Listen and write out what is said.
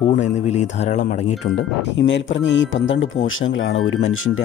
കൂൺ എന്നിവയിൽ ധാരാളം അടങ്ങിയിട്ടുണ്ട്. ഈ മേൽപ്പറഞ്ഞ ഈ 12 പോഷകങ്ങളാണ് ഒരു മനുഷ്യൻ്റെ